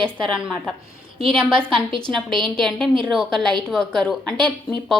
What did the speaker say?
చేస్తారనమాట. ఈ నెంబర్స్ కనిపించినప్పుడు ఏంటి అంటే మీరు ఒక లైట్ వర్కరు, అంటే మీ.